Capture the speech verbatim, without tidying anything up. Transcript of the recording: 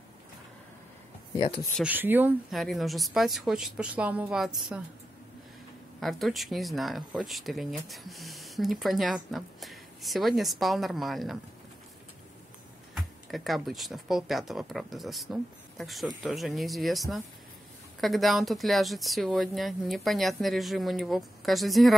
Я тут все шью. Арина уже спать хочет, пошла умываться. Артурчик не знаю, хочет или нет. Непонятно. Сегодня спал нормально. Как обычно. В полпятого, правда, заснул. Так что тоже неизвестно, когда он тут ляжет сегодня. Непонятный режим у него. Каждый день.